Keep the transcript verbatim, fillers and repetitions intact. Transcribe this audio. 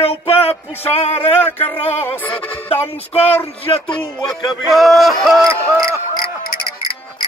Eu para puxar a carroça, dá-me os cornos e a tua cabeça.